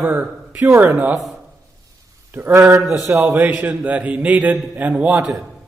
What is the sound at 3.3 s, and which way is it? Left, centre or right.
A man's voice, centre.